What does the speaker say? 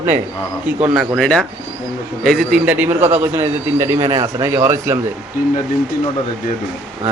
আপনি কি কোন না কোন এটা? এই যে তিনটা ডিমের কথা কইছেন, এই যে তিনটা ডিম এনে আছে নাকি হরাইছিলাম যে তিনটা ডিম তিন অর্ডারে দিয়ে দেবো।